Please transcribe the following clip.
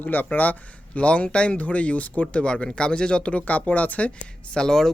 আপনারা long time ধরে use করতে পারবেন। কামিজে যতটুকু কাপড় আছে সালোয়ারও।